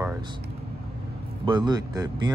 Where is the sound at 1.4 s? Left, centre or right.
Centre.